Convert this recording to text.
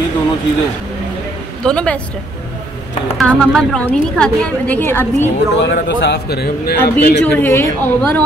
ये दोनों चीज़ें दोनों बेस्ट है। हाँ मम्मा ब्राउनी नहीं खाती हैं। देखिए अभी वगैरह तो साफ करें अपने। अभी जो है ओवरऑल।